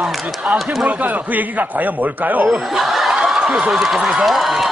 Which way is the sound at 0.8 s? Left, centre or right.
Right.